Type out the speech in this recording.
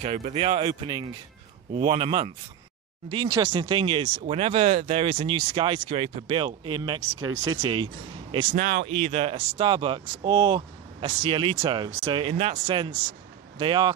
But they are opening one a month. The interesting thing is, whenever there is a new skyscraper built in Mexico City, it's now either a Starbucks or a Cielito. So in that sense, they are